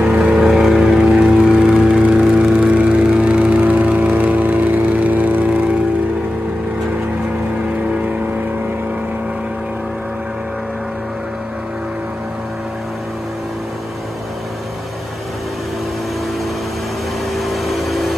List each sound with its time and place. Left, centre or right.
0.0 s vehicle: centre
17.4 s vehicle: centre